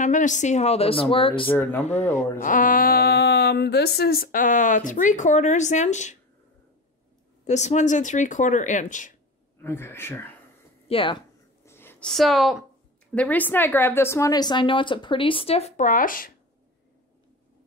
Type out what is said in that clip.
I'm going to see how this works. Is there a number or is it This is a 3/4 inch. This one's a 3/4 inch. Okay, sure. Yeah. So the reason I grabbed this one is I know it's a pretty stiff brush.